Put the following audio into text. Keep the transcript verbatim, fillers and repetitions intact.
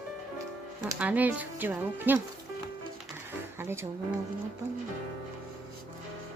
아, 아래를 접지 말고 그냥 아래 접으라고 할 뻔했네.